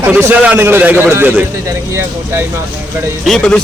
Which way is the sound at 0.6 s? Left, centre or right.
Right.